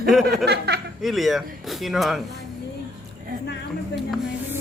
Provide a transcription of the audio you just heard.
นี่เหลียพี่น้อง น้ำมันเป็นยังไงไม่รู้